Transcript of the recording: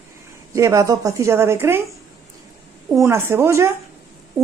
Lleva dos pastillas de Avecrem, una cebolla,